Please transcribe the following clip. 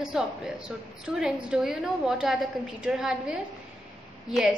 Software. So students, do you know what are the computer hardware? Yes.